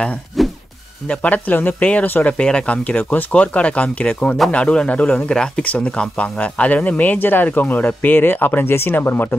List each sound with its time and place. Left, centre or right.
0.3 s music: centre
1.0 s speech: left
2.3 s speech: centre; by 9.3 s left